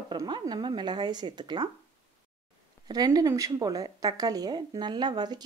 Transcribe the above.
அப்புறமா நம்ம மிளகாயை சேர்த்துக்கலாம். 2 நிமிஷம் போல் தக்காளியை நல்லா வதக்கி.